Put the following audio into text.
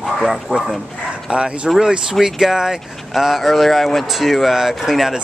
Brock with him. He's a really sweet guy. Earlier I went to clean out his